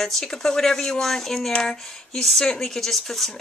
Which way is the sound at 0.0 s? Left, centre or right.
Centre.